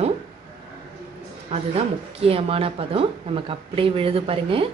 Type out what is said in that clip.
அதுதான் முக்கியமான பதம். நமக்கு அப்படியே விழுது பாருங்க.